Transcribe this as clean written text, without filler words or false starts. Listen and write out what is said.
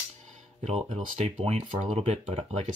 It'll stay buoyant for a little bit, but like I